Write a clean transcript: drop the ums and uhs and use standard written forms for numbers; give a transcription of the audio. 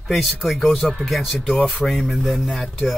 Basically goes up against the door frame, and then that